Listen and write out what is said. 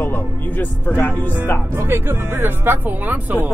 Solo. You just forgot. You just stopped. Okay, good, but be respectful when I'm solo.